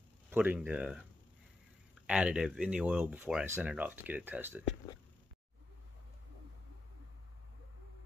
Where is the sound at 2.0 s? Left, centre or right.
Centre.